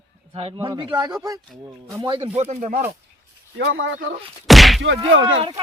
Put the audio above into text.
સાઈડમાં. મને બીક લાગે ભાઈ. આમ હોય કે ભોતન મારો એવા મારા તારો ચો જે.